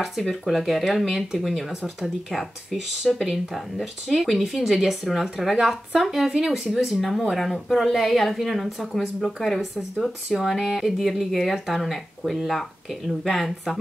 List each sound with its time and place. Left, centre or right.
0.5 s speech: centre